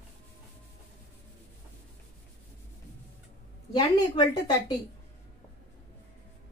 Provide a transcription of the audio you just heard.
N equal to 30.